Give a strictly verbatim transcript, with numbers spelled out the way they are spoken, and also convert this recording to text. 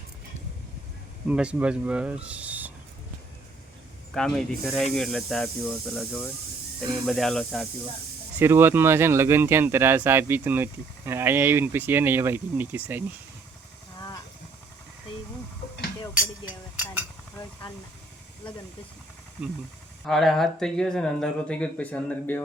બસ બસ બસ, કામેથી ઘરે આવી એટલે ચા પીવો. પેલા જોવે તમે બધા હાલો ચા પીવો. શરૂઆતમાં છે ને લગ્ન થયા ને ત્યારે આ ચા પીતું નથી, અહીંયા આવીને પછી એને એવાય કીની કિસ્સાની. હા, તો હું ટેવ પડી ગઈ હવે સાની, હવે સાંજના લગ્ન પછી. સાડા હાથ થઈ ગયો છે ને, અંધારો થઈ ગયો, પછી અંદર બે.